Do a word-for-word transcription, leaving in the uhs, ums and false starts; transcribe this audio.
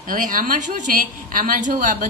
હવે આમાં શું છે? આમાં જો આ.